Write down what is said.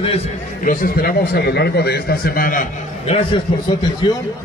Los esperamos a lo largo de esta semana. Gracias por su atención.